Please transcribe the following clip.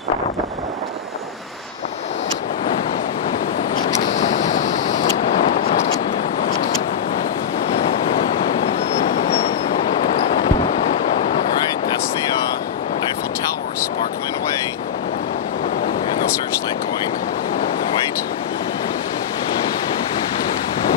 All right, that's the Eiffel Tower sparkling away, and the searchlight going white.